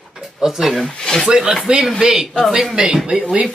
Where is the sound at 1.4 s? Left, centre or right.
Centre.